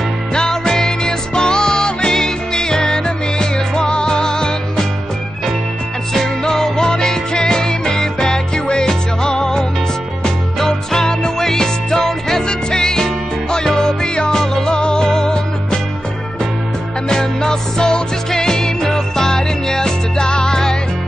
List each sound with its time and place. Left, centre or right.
0.3 s music: centre
6.4 s music: centre
17.1 s music: centre